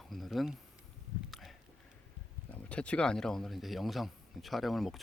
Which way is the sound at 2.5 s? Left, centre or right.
Centre.